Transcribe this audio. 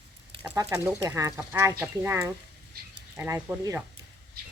กับพากันลงไปหากับอ้ายกับพี่นาง หลายๆคนนี่ดอก